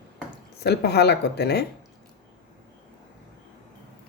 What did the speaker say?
ಸ್ವಲ್ಪ ಹಾಲು ಹಾಕೋತೇನೆ.